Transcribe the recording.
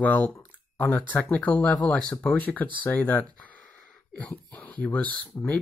Well, on a technical level, I suppose you could say that he was